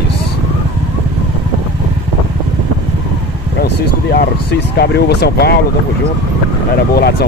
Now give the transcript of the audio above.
Francisco de Assis, Cabreúva, São Paulo, tamo junto. Era boa lá de São